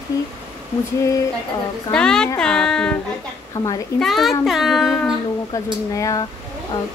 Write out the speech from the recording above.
थी, मुझे काम है। आप लोग हमारे इंस्टाग्राम से जुड़िए, हम लोगों का जो नया।